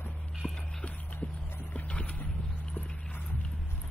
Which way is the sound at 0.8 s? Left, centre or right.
Left.